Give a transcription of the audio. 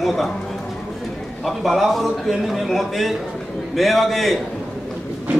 මොහොතක්. අපි බලාපොරොත්තු වෙන්නේ මේ මොහොතේ මේ වගේ.